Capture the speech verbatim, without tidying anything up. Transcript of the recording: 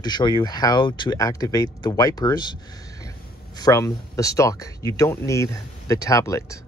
To show you how to activate the wipers from the stock. You don't need the tablet.